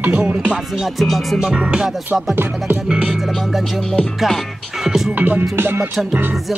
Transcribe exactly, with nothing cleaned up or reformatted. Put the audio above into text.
Beholding bars ngathi maximum kumkhada swabanthanda kancane ngenzela manga njengomkhaya. True bantu lamathando ngize.